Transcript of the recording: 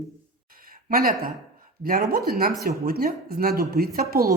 Малята, для роботи нам сьогодні знадобиться половина.